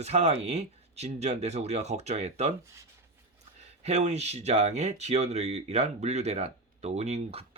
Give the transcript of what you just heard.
상황이 진전돼서 우리가 걱정했던 해운시장의 지연으로 인한 물류대란, 또 운임